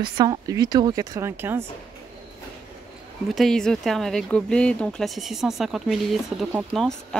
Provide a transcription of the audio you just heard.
908,95 €. Bouteille isotherme avec gobelet, donc là c'est 650 ml de contenance à